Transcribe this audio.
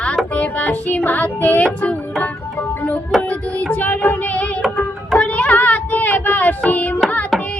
হাতে বাঁশি মাতে চূড়া নুপুর দুই চরণে, ওরে হাতে বাঁশি মাতে।